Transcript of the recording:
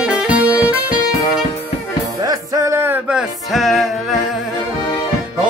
Wesele, wesele.